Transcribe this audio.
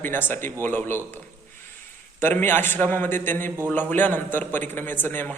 पिण्यासाठी बोलावलं होतं. तर मी आश्रमामध्ये त्यांनी बोलावल्यानंतर परिक्रमेचं नियम.